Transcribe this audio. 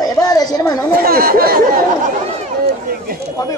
Huevadas, hermano, no.